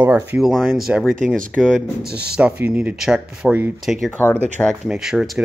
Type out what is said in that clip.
All of our fuel lines, everything is good. It's just stuff you need to check before you take your car to the track to make sure it's going